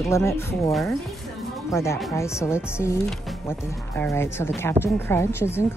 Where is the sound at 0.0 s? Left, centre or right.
Centre.